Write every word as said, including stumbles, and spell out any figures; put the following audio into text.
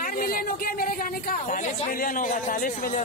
चार मिलियन हो गया मेरे गाने का। चालीस मिलियन होगा, चालीस मिलियन।